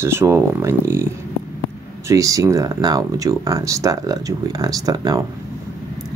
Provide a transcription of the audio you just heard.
是说我们以最新的，那我们就按 Start 了，就会按 Start now。